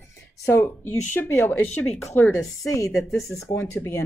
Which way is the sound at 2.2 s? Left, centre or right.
Left.